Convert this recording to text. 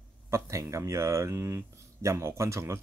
不停咁樣，任何昆蟲都。